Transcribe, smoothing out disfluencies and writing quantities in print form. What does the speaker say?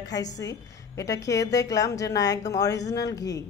খাইছি, এটা খেয়ে দেখলাম যে না, একদম অরিজিনাল ঘি।